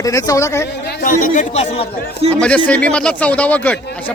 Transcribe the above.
14 काय? 14 गट पास मधला. म्हणजे सेमी मधला 14वा गट अशा.